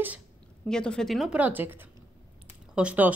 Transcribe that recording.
για το φετινό project. Ωστόσο,